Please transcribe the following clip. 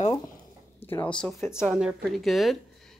You can also fits on there pretty good.